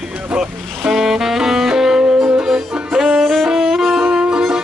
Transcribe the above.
4, 5.